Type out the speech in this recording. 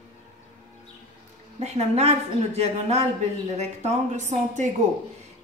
نحن بنعرف انه ال diagonales بال rectangle sont égaux.